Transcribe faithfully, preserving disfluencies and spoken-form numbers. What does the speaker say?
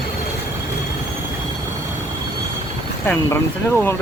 എൻട്രൻസിന് തോന്നുന്നുണ്ട്.